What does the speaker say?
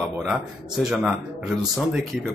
Colaborar, seja na redução da equipe.